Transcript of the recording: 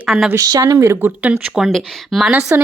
అన్న విషయాన్ని మీరు గుర్తుంచుకోండి. మనసుని.